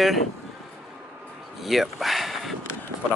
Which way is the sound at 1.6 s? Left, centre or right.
Centre.